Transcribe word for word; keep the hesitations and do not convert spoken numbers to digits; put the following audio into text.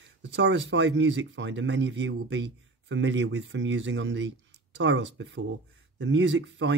The Tyros five Music Finder, many of you will be familiar with from using on the Tyros before. The Music Finder